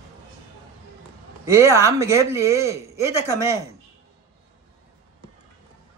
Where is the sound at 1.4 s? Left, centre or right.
Centre.